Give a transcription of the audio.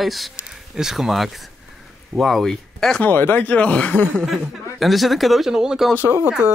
Is gemaakt. Wowie. Echt mooi, dankjewel. En er zit een cadeautje aan de onderkant of zo? Wat,